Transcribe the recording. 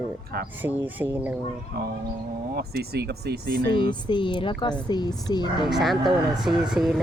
ครับ 441 อ๋อ44กับ441 44แล้วก็441 เลขสามตัวน่ะ441